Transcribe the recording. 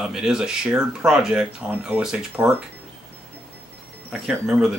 It is a shared project on OSHPark. I can't remember the